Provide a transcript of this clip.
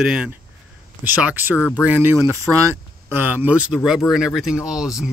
In. The shocks are brand new in the front. Most of the rubber and everything all is in